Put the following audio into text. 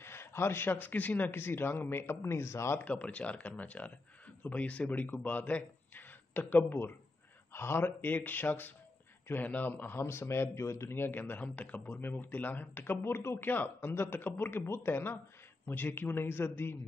हर शख्स किसी ना किसी रंग में अपनी ज़ात का प्रचार करना चाह रहा है। तो भाई इससे बड़ी कोई बात है? तकब्बुर, हर एक शख्स जो है ना, हम समेत जो है दुनिया के अंदर हम तकब्बुर में मुब्तला हैं। तकब्बुर तो क्या, अंदर तकब्बुर के बुत है ना, मुझे क्यों नहीं इज्जत दी।